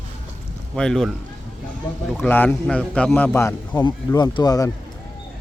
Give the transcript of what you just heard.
วัยรุ่น ลูกหลานนะครับกลับมาบ้านร่วมตัวกัน